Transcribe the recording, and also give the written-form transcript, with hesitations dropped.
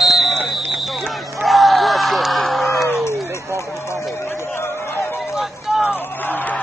They fumbled.